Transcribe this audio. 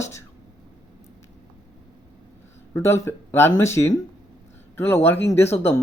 Total run machine, total working days of the.